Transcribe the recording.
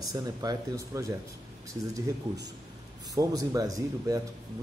Sanepar tem os projetos, precisa de recurso. Fomos em Brasília, o Beto